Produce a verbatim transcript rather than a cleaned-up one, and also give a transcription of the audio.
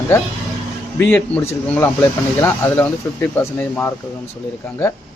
BEd முடிச்சிருக்கவங்களும் apply பண்ணிக்கலாம். அதில் வந்து fifty percentage mark இருக்குன்னு சொல்லியிருக்காங்க.